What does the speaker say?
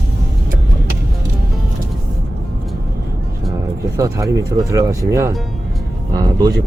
자, 이렇게 해서 다리 밑으로 들어가시면 노지.